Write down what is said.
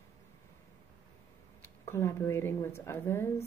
Collaborating with others.